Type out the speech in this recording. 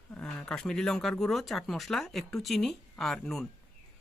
কাশ্মীরি লঙ্কার গুঁড়ো, চাট মশলা, একটু চিনি আর নুন।